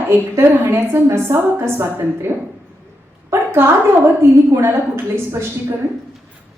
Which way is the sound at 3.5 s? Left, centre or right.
Right.